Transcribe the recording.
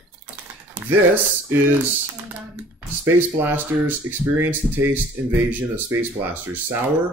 This is Space Blasters Experience the Taste Invasion of Space Blasters. Sour.